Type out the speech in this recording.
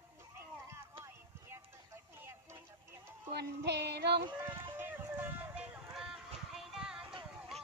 ควรเทลง